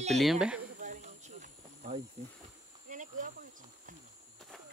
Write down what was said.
Pilín, ve. Ay, sí. Nene, cuidado con el.